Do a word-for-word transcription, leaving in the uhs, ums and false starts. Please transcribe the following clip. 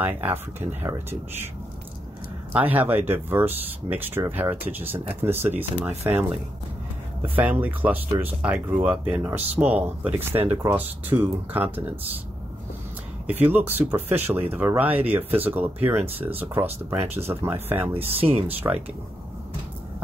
African heritage. I have a diverse mixture of heritages and ethnicities in my family. The family clusters I grew up in are small but extend across two continents. If you look superficially, the variety of physical appearances across the branches of my family seem striking.